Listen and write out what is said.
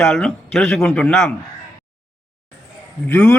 తెలుసుకుంటున్నాం. జూన్.